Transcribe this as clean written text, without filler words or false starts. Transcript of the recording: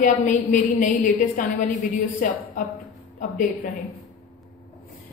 आप मेरी नई लेटेस्ट आने वाली वीडियोस से अपडेट रहें।